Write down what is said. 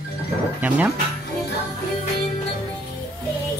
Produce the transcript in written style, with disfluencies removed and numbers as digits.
Nhắm nhắm.